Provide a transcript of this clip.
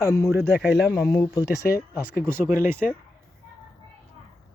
আম্মুরে দেখাইলাম, আম্মু বলতেছে আজকে গোসল করে লাইছে।